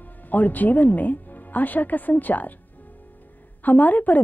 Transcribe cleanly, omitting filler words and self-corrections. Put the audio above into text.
और जीवन में आशा का संचार। हमारे।